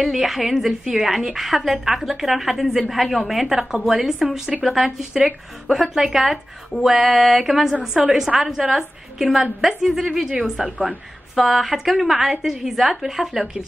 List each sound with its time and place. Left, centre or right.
0.0 s a woman's voice: centre